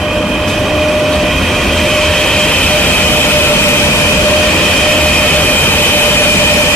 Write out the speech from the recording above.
(no speech)